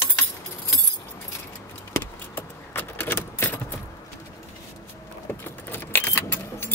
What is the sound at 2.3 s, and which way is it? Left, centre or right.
Keys jangling, left.